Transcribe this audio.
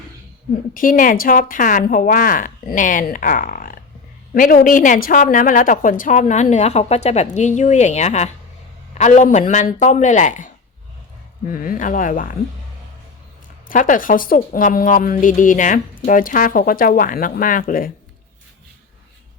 ที่แนนชอบทานเพราะว่าแนน ไม่รู้ดิแนนชอบนะมันแล้วแต่คนชอบเนาะเนื้อเขาก็จะแบบยุ่ยๆอย่างเงี้ยค่ะ อารมณ์เหมือนมันต้มเลยแหละ อร่อยหวาน ถ้าเกิดเขาสุกงอมๆดีๆนะรสชาติเขาก็จะหวานมากๆเลย